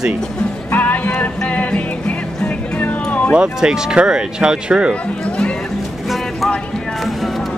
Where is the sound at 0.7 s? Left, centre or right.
Left.